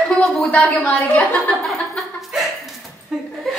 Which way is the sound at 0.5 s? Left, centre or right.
Centre.